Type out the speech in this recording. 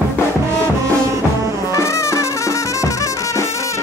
(no speech)